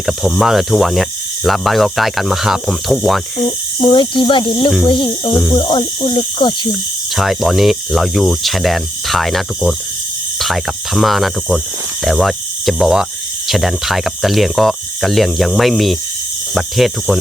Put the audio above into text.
กับผมมากเลยทุกวันเนี้ยรับบ้านก็ใกล้กันมาหาผมทุกวัน มือกี่บาทดิลูกไว้หิเอาไปอ้อนอุลึกก็ชิง ใช่ตอนนี้เราอยู่ชายแดนไทยนะทุกคน ไทยกับพม่านะทุกคน แต่ว่าจะบอกว่าชายแดนไทยกับกะเหรี่ยงก็กะเหรี่ยงยังไม่มีประเทศทุกคน